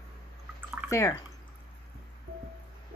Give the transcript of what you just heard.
There.